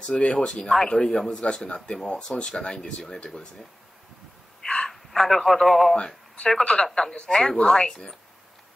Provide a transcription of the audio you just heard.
Two-way 方式になって取引が難しくなっても損しかないんですよねということですね。なるほど。はい。そういうことだったんですね。そういうことなんですね。